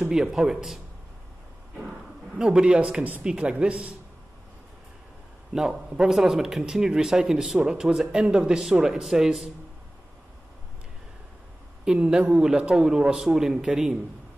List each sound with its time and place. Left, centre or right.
0.1 s speech: centre
2.3 s speech: centre
5.5 s speech: centre
11.8 s speech: centre